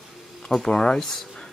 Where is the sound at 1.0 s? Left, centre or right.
Centre.